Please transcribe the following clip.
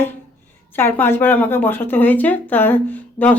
4-5 বার আমাকে বসাতে হয়েছে। তা 10।